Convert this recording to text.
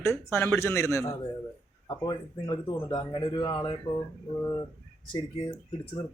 സ്ഥലം പിടിച്ചു നിന്നിരുന്നത്. അതെ അതെ. അപ്പോൾ നിങ്ങൾക്ക് തോന്നുന്നുണ്ട് അങ്ങനെ ഒരു ആളെ ഇപ്പോൾ ശരിക്ക് പിടിച്ചു?